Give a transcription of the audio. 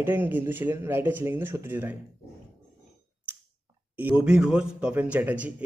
Writer ছিলেন কিন্তু সত্যজিৎ রায়। রবি ঘোষ, তপেন চ্যাটার্জি।